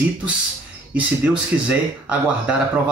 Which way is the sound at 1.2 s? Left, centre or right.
Right.